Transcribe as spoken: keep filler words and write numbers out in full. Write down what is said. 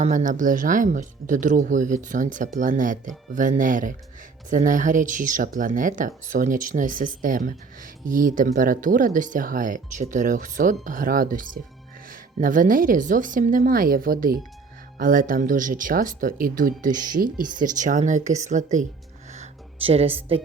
Ми наближаємось до другої від Сонця планети Венери. Це найгарячіша планета Сонячної системи. Її температура досягає чотирьохсот градусів. На Венері зовсім немає води, але там дуже часто йдуть дощі із сірчаної кислоти. Через такі